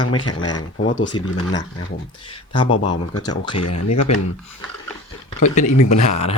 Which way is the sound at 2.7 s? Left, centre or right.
Left.